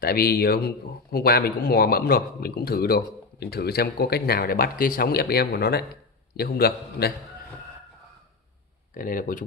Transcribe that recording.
Tại vì hôm qua mình cũng mò mẫm rồi, mình cũng thử rồi, mình thử xem có cách nào để bắt cái sóng FM của nó đấy, nhưng không được. Đây, cái này là của Trung.